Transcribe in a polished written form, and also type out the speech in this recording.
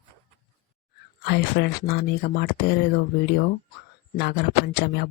Hi friends, ನಾನೀಗ ಮಾಡ್ತಾ ಇರೋದು ವಿಡಿಯೋ ನಾಗರ ಪಂಚಮಿ.